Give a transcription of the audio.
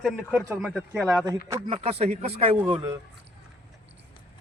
त्यांनी खर्च म्हणतात केला. आता हे कुठनं कसं, हे कसं काय उगवलं?